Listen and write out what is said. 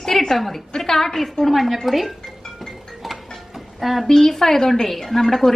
ഇത്തിരി ഇട്ടാൽ മതി. ഒരു 1/4 ടീസ്പൂൺ മഞ്ഞൾപ്പൊടി. ബീഫ് ആയതുകൊണ്ടേ നമ്മുടെ.